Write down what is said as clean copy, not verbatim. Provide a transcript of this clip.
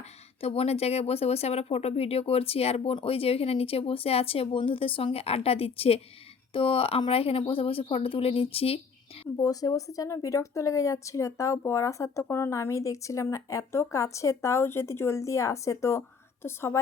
তো বোনের জায়গায় বসে বসে আমরা ফটো ভিডিও করছি, আর বোন ওই যে ওইখানে নিচে বসে আছে, বন্ধুদের সঙ্গে আড্ডা দিচ্ছে। তো আমরা এখানে বসে বসে ফটো তুলে নিচ্ছি। বসে বসে যেন বিরক্ত লেগে যাচ্ছিলো, তাও বর আসার তো কোনো নামই দেখছিলাম না। এত কাছে, তাও যদি জলদি আসে তো। সবাই।